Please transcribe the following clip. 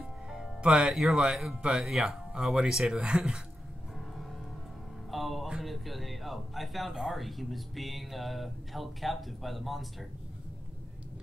But you're like, but yeah. What do you say to that? Oh, I'm gonna go say, oh, I found Ari. He was being held captive by the monster.